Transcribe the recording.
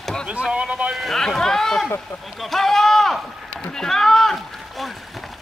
Müssen wir aber nochmal üben. Power! Mann!